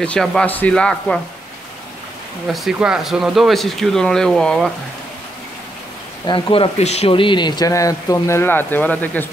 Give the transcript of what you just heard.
Che ci abbassi l'acqua. Questi qua sono dove si schiudono le uova. E ancora pesciolini, ce n'è tonnellate, guardate che.